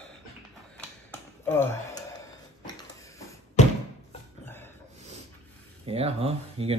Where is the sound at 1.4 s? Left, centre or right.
Centre.